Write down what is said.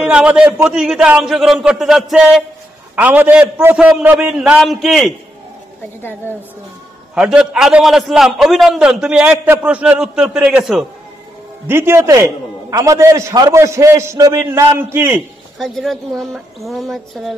আমাদের প্রতিযোগিতায় অংশগ্রহণ করতে যাচ্ছে। আমাদের প্রথম নবীর নাম কি? হযরত আদম আলাইহিস সালাম। অভিনন্দন, তুমি একটা প্রশ্নের উত্তর পেরে গেছো। দ্বিতীয়তে, আমাদের সর্বশেষ নবীর নাম কি? হযরত মুহাম্মদ।